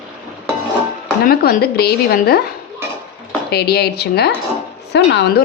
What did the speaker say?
நமக்கு வந்து கிரேவி வந்து ரெடி ஆயிடுச்சுங்க. ஸோ நான் வந்து